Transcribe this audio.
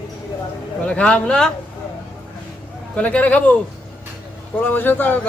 কলা খাম না, কলা কেন খাবো? কলা বসে।